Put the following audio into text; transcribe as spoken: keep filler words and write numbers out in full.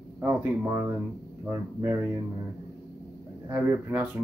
I don't think Marlon or Marion or however you pronounce her